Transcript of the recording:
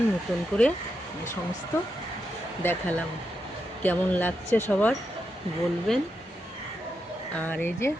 নতুন করে সমস্ত দেখালাম। কেমন লাগছে সবার বলবেন। আর এই যে।